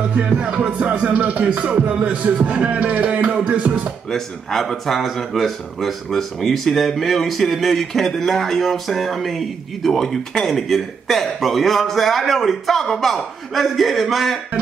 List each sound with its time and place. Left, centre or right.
0.3 s music: centre
4.1 s speech: centre